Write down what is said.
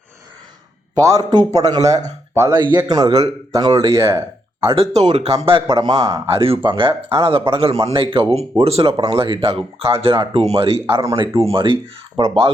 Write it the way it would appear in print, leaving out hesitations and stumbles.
Part 2 படங்களை பல இயக்குனர்கள் தங்களுடைய அடுத்த ஒரு கம்பேக் படமாக அறிவிப்பாங்க. ஆனால் அந்த படங்கள் மண்ணைக்கவும் ஒரு சில படங்கள் தான் ஹிட் ஆகும். காஞ்சனா 2 மாதிரி, அரண்மனை 2 மாதிரி, அப்புறம்.